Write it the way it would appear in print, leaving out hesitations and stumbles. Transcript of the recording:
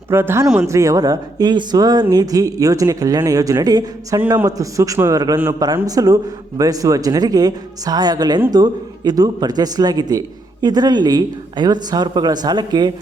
ಪ್ರಧಾನಮಂತ್ರಿಯವರ ಈ ಸ್ವನಿಧಿ ಯೋಜನೆ ಕಲ್ಯಾಣ ಯೋಜನೆಯಡಿ ಸಣ್ಣ ಮತ್ತು ಸೂಕ್ಷ್ಮ ವ್ಯವಹಾರಗಳನ್ನು ಪ್ರಾರಂಭಿಸಲು ಬಯಸುವ ಜನರಿಗೆ ಸಹಾಯ ಆಗಲೆಂದು ಇದು ಪರಿಚಯಿಸಲಾಗಿದೆ. ಇದರಲ್ಲಿ 50,000 ರೂಪಾಯಿಗಳ ಸಾಲಕ್ಕೆ.